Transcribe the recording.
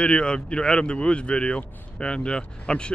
Video, you know, Adam the Woods video, and I'm